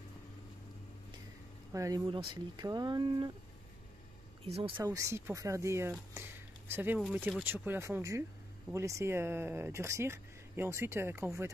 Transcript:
Voilà les moules en silicone. Ils ont ça aussi pour faire des... vous savez, vous mettez votre chocolat fondu, vous laissez durcir. Et ensuite, quand vous faites